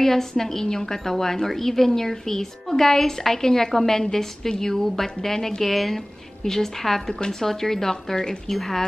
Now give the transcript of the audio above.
Areas ng inyong katawan or even your face. So guys, I can recommend this to you, but then again, you just have to consult your doctor if you have